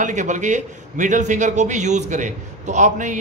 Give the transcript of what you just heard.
लिखे, बल्कि ये मिडल फिंगर को भी यूज़ करे। तो आपने।